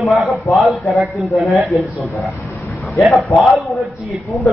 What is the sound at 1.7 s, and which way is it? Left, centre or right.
Speech, centre.